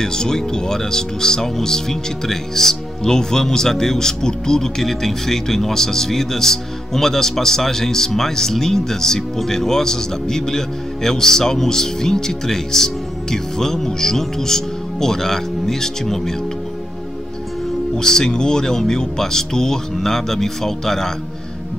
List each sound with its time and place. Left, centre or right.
0.0 s speech: left
17.9 s speech: centre